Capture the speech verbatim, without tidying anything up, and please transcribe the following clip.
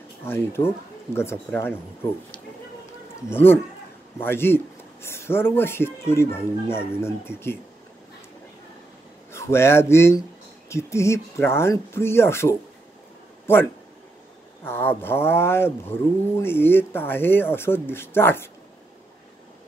आणि तो गतप्राण होतो. म्हणून माझी सर्व शेतकरी भाऊंना विनंती की सोयाबीन कितीही प्राणप्रिय असो, पण आभाळ भरून येत आहे असं दिसताच.